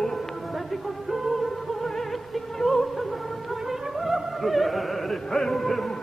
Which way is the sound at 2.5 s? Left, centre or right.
Centre.